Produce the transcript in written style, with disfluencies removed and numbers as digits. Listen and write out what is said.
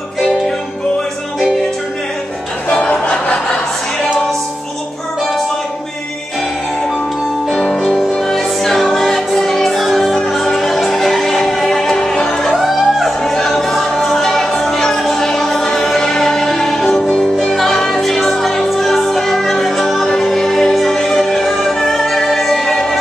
Look at young boys on the internet. Seattle's full of perverts like me.